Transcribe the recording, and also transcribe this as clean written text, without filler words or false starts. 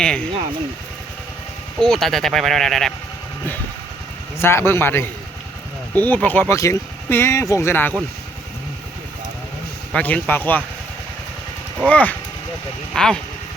หน้ามัน โอ้ ตาย ตาย ตาย ไป ไป ไป ไป สะเบิ่งบาดนี่ โอ้ ปลาคอปลาเข็ง แม่งฟงใส่หน้าคน ปลาเข็งปลาคอ โอ้ เอา